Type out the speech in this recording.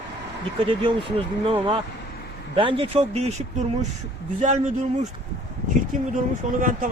Dikkat ediyor musunuz bilmem ama bence çok değişik durmuş. Güzel mi durmuş, çirkin mi durmuş onu ben tam